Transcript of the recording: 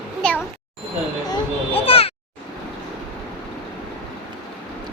দাও। এটা।